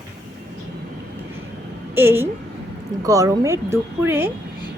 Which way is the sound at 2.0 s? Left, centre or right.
Centre.